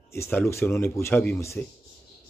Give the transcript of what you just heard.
इस ताल्लुक़ से उन्होंने पूछा भी मुझसे।